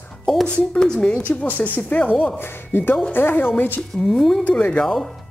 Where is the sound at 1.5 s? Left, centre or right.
Left.